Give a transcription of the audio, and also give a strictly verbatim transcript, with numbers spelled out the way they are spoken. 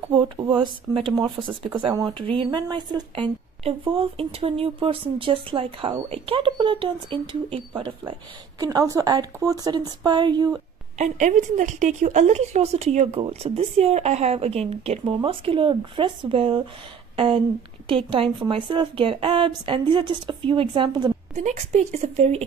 Quote was metamorphosis, because I want to reinvent myself and evolve into a new person, just like how a caterpillar turns into a butterfly. You can also add quotes that inspire you and everything that will take you a little closer to your goal. So this year I have again get more muscular, dress well, and take time for myself, get abs, and these are just a few examples. The next page is a very